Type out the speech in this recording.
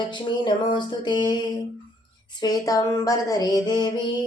లక్ష్మీ నమోస్తుతే. శ్వేతాంబరధరే దేవి.